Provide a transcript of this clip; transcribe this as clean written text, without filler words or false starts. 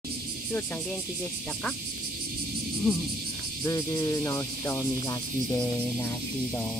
シロちゃん元気でしたか？ブルーの瞳が綺麗なシロ。